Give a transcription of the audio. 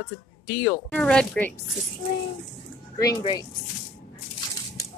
That's a deal. Red grapes. Green grapes.